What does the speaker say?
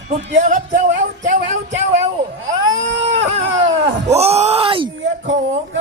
หลุดเดียวครับเจ้าแววเจ้าแววเจ้าแวว โอ้ย เกียร์ของ